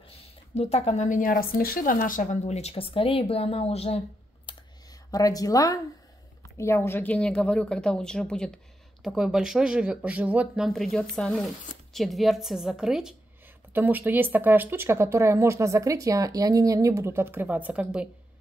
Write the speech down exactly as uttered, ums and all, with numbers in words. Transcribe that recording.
Ну, так она меня рассмешила, наша Вандулечка. Скорее бы она уже родила. Я уже Гене говорю, когда уже будет такой большой живот, нам придется, ну, те дверцы закрыть. Потому что есть такая штучка, которая можно закрыть, и они не, не будут открываться. Как бы.